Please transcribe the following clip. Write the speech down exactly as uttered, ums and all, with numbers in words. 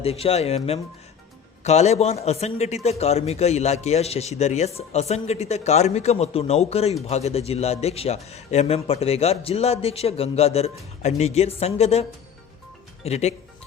ಅಧ್ಯಕ್ಷ ಎಂಎಂ ಕಾಲೆಬಾನ್, ಅಸಂಘಟಿತ ಕಾರ್ಮಿಕ ಇಲಾಖೆಯ ಶಶಿಧರ್ ಎಸ್, ಅಸಂಘಟಿತ ಕಾರ್ಮಿಕ ಮತ್ತು ನೌಕರ ವಿಭಾಗದ ಜಿಲ್ಲಾಧ್ಯಕ್ಷ ಎಂಎಂ ಪಟವೇಗಾರ್, ಜಿಲ್ಲಾಧ್ಯಕ್ಷ ಗಂಗಾಧರ್ ಅಣ್ಣಿಗೇರ್, ಸಂಘದ ರಿಟೆಕ್.